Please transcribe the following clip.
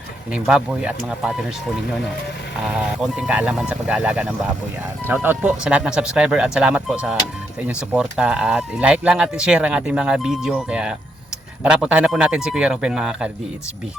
Inahing baboy at mga partners po ninyo, no. Konting kaalaman sa pag-aalaga ng baboy. At shout out po sa lahat ng subscriber at salamat po sa inyong suporta at i-like lang at i-share ang ating mga video. Kaya tara, puntahan na po natin si Kuya Ruben, mga ka-DHB.